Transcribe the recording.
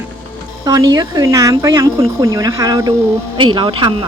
ตอนนี้ก็คือน้ำก็ยังขุ่นๆอยู่นะคะ เราดู เอ้ยเราทำ